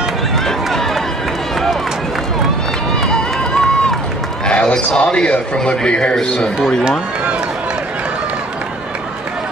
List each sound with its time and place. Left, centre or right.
3.0 s run: centre
4.5 s a man's voice: left